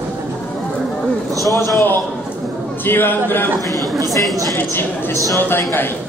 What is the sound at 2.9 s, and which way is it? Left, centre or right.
Speech, left.